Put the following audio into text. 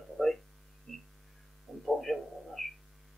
På vej. Om pensionen.